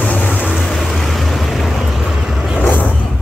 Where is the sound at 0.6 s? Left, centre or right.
Centre.